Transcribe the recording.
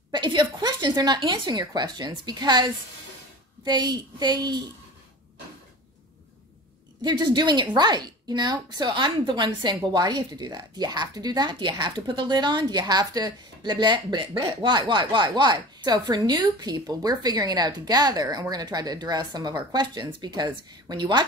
But if you have questions, they're not answering your questions because they're just doing it right, you know? So I'm the one saying, well, why do you have to do that? Do you have to do that? Do you have to put the lid on? Do you have to blah, blah, blah, blah? Why, why, why, why? So for new people, we're figuring it out together, and we're going to try to address some of our questions, because when you watch